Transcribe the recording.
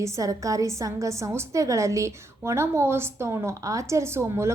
ಸರ್ಕಾರಿ ಸಂಘ ಸಂಸ್ಥೆಗಳಲ್ಲಿ ವನಮಹೋತ್ಸವವನ್ನು ಆಚರಿಸುವ ಮೂಲಕ.